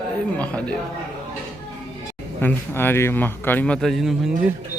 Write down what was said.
મહાદેવ. અને આ રહ્યું મહાકાળી માતાજીનું મંદિર.